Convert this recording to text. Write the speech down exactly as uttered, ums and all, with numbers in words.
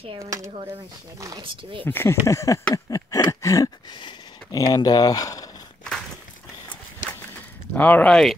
Chair when you hold a machete next to it. And, uh, all right.